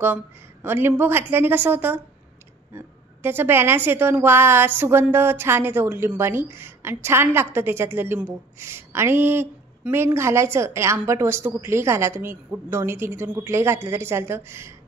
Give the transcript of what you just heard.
कोकम लिंबू घातल्याने कसं होतं, त्याचा बॅलन्स येतो आणि सुगंध छान येतो लिंबानी आणि छान लागतं त्याच्यातलं लिंबू. आणि मेन घालायचं आंबट वस्तू कुठलीही घाला तुम्ही, दोन्ही तिन्हीतून कुठलंही घातलं तरी चालतं.